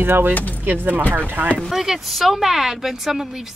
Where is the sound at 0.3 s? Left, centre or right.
Left.